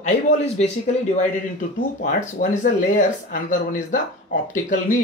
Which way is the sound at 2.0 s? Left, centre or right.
Left.